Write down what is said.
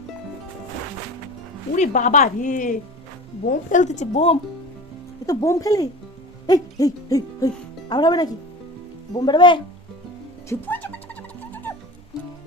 উরে বাবা রে, বোম ফেলতেছে, বোম। এ তো বোম ফেলে। এই এই এই এই, আবার হবে নাকি? বোম বেরোবে। চুপ চুপ চুপ চুপ চুপ চুপ।